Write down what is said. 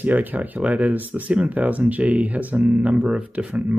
Calculators, the 7000G has a number of different